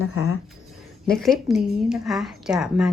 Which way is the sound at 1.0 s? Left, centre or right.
Centre.